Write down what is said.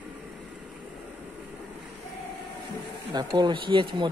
Dar acolo și este.